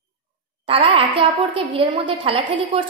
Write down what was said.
তারা একে অপরকে ভিড়ের মধ্যে ঠেলাঠেলি করছে।